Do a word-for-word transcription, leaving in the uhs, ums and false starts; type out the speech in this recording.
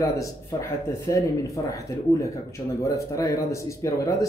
Радость فرحة الثانية من فرحة الأولى, как ученые говорят, вторая радость из первой радости.